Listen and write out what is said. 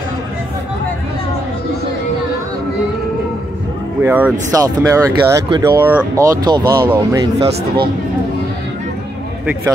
We are in South America, Ecuador, Otavalo, main festival. Big festival.